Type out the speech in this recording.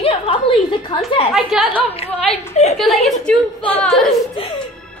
It properly, it's a contest. I cannot find because it's too fast.